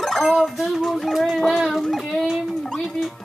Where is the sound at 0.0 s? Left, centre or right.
Centre.